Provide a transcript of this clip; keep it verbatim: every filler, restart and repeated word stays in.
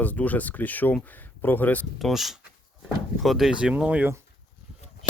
Дуже з кліщом прогрес. Тож, ходи зі мною.